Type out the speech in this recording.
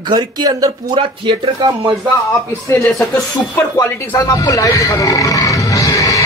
घर के अंदर पूरा थिएटर का मजा आप इससे ले सकते हो। सुपर क्वालिटी के साथ मैं आपको लाइव दिखा दूंगा।